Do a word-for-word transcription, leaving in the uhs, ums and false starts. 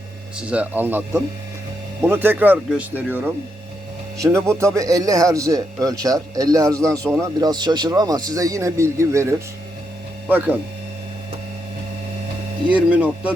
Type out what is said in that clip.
Size anlattım. Bunu tekrar gösteriyorum. Şimdi bu tabi elli hertz'i ölçer. elli hertz'den sonra biraz şaşırır ama size yine bilgi verir. Bakın yirmi nokta.